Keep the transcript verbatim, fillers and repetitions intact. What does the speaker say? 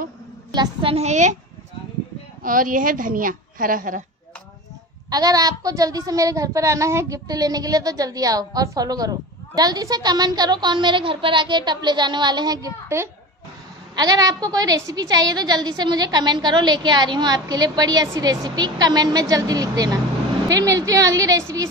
लहसुन है ये, और ये है धनिया हरा हरा। अगर आपको जल्दी से मेरे घर पर आना है गिफ्ट लेने के लिए तो जल्दी आओ और फॉलो करो। जल्दी से कमेंट करो कौन मेरे घर पर आके टप ले जाने वाले हैं गिफ्ट। अगर आपको कोई रेसिपी चाहिए तो जल्दी से मुझे कमेंट करो, लेके आ रही हूँ आपके लिए बढ़िया सी रेसिपी। कमेंट में जल्दी लिख देना। फिर मिलती हूँ अगली रेसिपी।